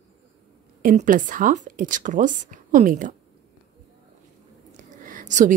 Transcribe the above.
N plus half h cross omega. So we